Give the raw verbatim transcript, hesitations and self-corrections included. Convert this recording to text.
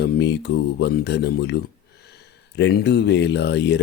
మీకు వందనములు. రెండు వేల ఇరవై.